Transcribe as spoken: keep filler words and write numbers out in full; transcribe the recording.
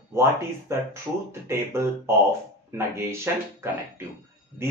What is the truth table of negation connective? This